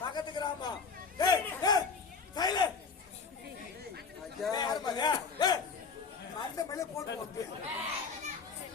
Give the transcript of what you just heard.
பக்கத்து கிராமம். ஏய் ஏய் சைலண்ட். ஐயா, யாரும்மா இது? ஏய், மண்டை மேலே போட்டு.